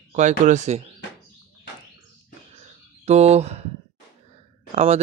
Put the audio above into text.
ক্রয় করেছি। তো আমাদের।